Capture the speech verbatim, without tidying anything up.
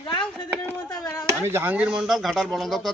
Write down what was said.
আমি জাহাঙ্গীর মন্ডল, ঘাটাল বন দপ্তর।